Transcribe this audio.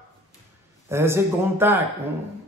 Es decir, con un tag,